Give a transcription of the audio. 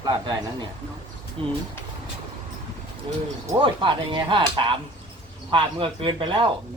พลาดได้นะเนี่ย เออโอ้ยพลาดได้ไง53พลาดเมื่อคืนไปแล้ว